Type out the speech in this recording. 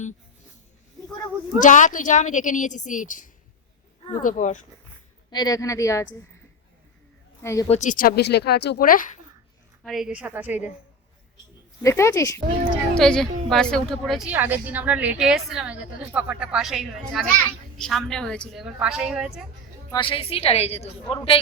কি করে বুঝবো? যা তুই যা, আমি দেখে নিয়েছি সিট, ঢুকে পড়। এই যে এখানে দেওয়া আছে, এই যে 25-26 লেখা আছে উপরে, আর এই যে 27, এই যে দেখতে পাচ্ছিস? তো এই যে বাসে উঠে পড়েছি। আগের দিন আমরা লেটে এসেছিলাম, এই যে তোদের পাপারটা পাশেই হয়েছে, আগের দিন সামনে হয়েছিল, এবার পাশেই হয়েছে, পাশেই সিট। আর এই যে তোর ওর উঠেই।